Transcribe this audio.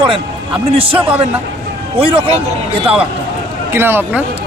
করেন আপনি নিশ্চয় পাবেন না। ওই রকম এটাও একটা। কি নাম আপনার?